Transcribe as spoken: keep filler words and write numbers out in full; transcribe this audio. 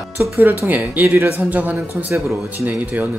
투표를 통해 일 위를 선정하는 컨셉으로 진행이 되었는데.